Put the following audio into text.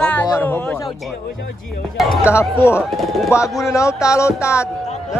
Vambora, vambora. Hoje é o dia, hoje é o dia, hoje é o dia. Tá, porra, o bagulho não tá lotado.